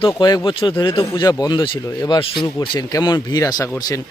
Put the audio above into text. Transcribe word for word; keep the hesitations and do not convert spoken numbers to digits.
তো কয়েক বছর ধরে তো পূজা বন্ধ ছিল, এবার শুরু করছেন, কেমন ভিড় আশা করছেন?